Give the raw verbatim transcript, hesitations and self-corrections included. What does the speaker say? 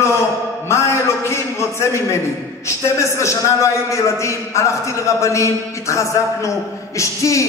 לו, מה האלוקים רוצה ממני? שתים עשרה שנה לא היו לי ילדים, הלכתי לרבנים, התחזקנו, אשתי.